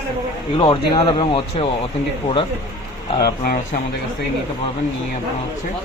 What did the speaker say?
এগুলো অরিজিনাল এবং হচ্ছে অথেন্টিক প্রোডাক্ট। আর আপনারা হচ্ছে আমাদের কাছ থেকে নিতে পারবেন, নিয়ে আপনার হচ্ছে।